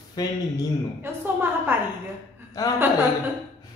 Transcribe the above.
Feminino. Eu sou uma rapariga. Ah, rapariga.